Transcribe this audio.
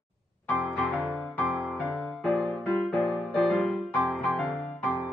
(no speech)